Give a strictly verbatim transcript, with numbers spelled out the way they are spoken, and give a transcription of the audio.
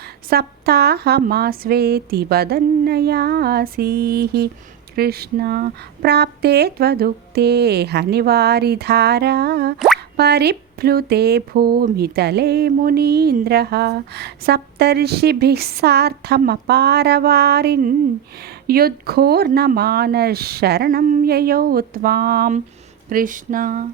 సప్తాహమాస్వేతి వదన్నయాసీః. కృష్ణ ప్రాప్తే త్వదుక్తే హనివారిధారా పరిప్లుతే భూమితలే మునీంద్రః సప్తర్షిభిः సార్ధమపారవారిన్ యుద్ఘూర్ణమానः శరణం యయౌ త్వాం. కృష్ణ.